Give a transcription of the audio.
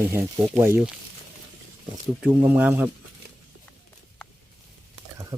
แห้งปกไว้อยู่ ดอกจุ่มๆ งามๆ ครับ ครับ